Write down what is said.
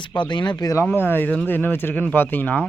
பார்த்தீங்கன்னா இப்போ இது இல்லாமல் இது வந்து என்ன வச்சுருக்குன்னு பார்த்தீங்கன்னா.